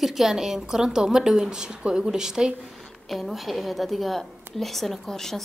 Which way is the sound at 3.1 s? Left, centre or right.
Centre.